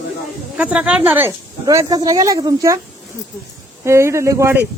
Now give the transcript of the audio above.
कचरा काढणार आहे. डोळ्यात कचरा गेला का तुमच्या? हे इकडे लय गोड आहे.